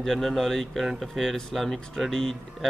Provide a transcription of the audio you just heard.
General knowledge, current affair, Islamic study.